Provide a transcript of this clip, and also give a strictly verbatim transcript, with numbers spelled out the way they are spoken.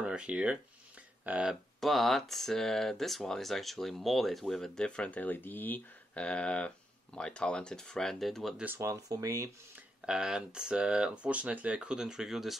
Here, uh, but uh, this one is actually modded with a different L E D. Uh, my talented friend did this one for me, and uh, unfortunately I couldn't review this.